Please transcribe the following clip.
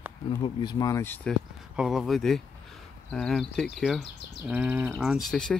And I hope you've managed to have a lovely day. Take care and stay safe.